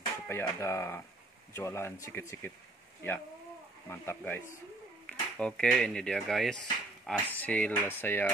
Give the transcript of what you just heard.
supaya ada jualan sikit-sikit. Ya, mantap guys. Oke, ini dia guys, hasil saya.